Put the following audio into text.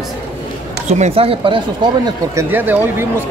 Su mensaje para esos jóvenes, porque el día de hoy vimos